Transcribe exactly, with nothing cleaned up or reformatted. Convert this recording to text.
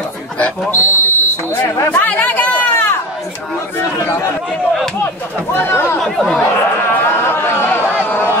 Dai, raga!